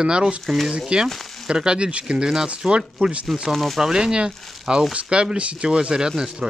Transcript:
На русском языке. Крокодильчики на 12 вольт, пульт дистанционного управления, AUX кабель, сетевое зарядное устройство.